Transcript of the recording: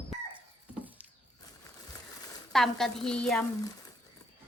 ตำกระเทียม